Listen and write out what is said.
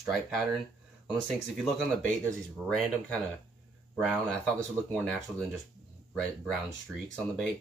Stripe pattern on this thing, because if you look on the bait, there's these random kind of brown. I thought this would look more natural than just red brown streaks on the bait.